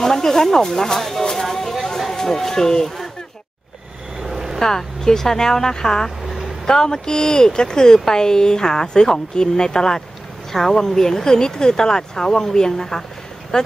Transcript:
มันคือขนมนะคะ โอเค ค่ะคิว Channel นะคะ ก็เมื่อกี้ก็คือไปหาซื้อของกินในตลาดเช้าวังเวียง ก็คือนี่คือตลาดเช้าวังเวียงนะคะ ก็